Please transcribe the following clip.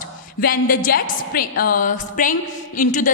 When the jet sprang into the